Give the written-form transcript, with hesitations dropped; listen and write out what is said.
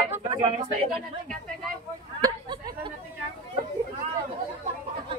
Guys.